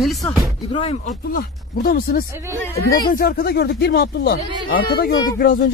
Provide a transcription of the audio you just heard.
Melisa, İbrahim, Abdullah burada mısınız? Evet. Biraz önce arkada gördük değil mi Abdullah? Evet. Arkada gördük biraz önce.